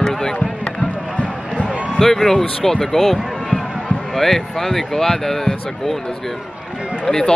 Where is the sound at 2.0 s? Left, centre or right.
Centre.